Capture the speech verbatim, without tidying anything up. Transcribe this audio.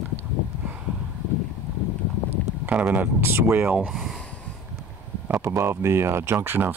Kind of in a swale up above the uh, junction of